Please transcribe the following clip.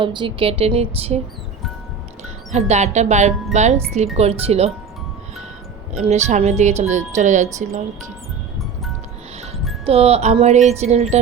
সবজি কেটে নিচ্ছি, আর দাঁড়টা বারবার স্লিপ করছিল, এমনি সামনের দিকে চলে চলে যাচ্ছিলো আর কি। তো আমার এই চ্যানেলটা।